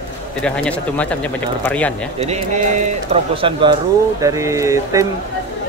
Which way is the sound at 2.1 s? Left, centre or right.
Right.